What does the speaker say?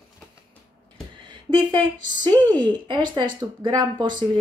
Dice, sí, esta es tu gran posibilidad.